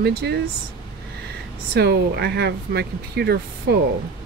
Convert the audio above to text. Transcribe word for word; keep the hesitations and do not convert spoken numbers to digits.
Images. So I have my computer full.